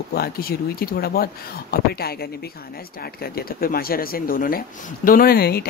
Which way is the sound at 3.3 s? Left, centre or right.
Left.